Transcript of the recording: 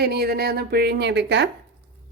ഇനി ഇതിനെ ഒന്ന് പിഴിഞ്ഞെടുക്കാം.